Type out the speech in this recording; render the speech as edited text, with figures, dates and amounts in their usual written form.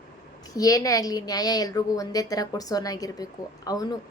ಏನೇ ಆಗಲಿ ನ್ಯಾಯ ಎಲ್ರಿಗೂ ಒಂದೇ ಥರ ಕೊಡ್ಸೋನಾಗಿರಬೇಕು ಅವನು.